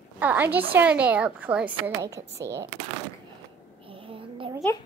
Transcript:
Oh, I'm just showing it up close so they could see it. And there we go.